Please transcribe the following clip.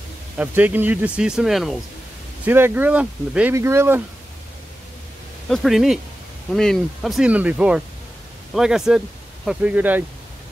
I've taken you to see some animals. See that gorilla? The baby gorilla? That's pretty neat. I mean, I've seen them before. Like I said, I figured I'd